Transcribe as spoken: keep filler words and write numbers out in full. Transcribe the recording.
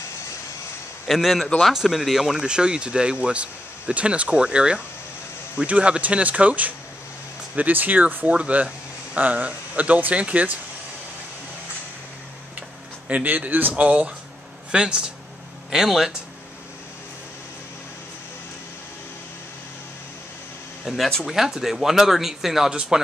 And then the last amenity I wanted to show you today was the tennis court area. We do have a tennis coach that is here for the uh, adults and kids. And it is all fenced and lit. And that's what we have today. Well, another neat thing that I'll just point out.